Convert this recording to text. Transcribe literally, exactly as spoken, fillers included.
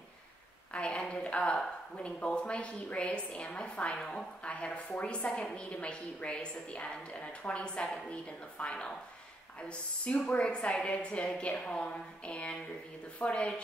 I ended up winning both my heat race and my final. I had a forty second lead in my heat race at the end and a twenty second lead in the final. I was super excited to get home and review the footage.